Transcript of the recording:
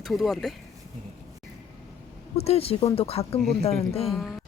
도도한데? 호텔 직원도 가끔 본다는데.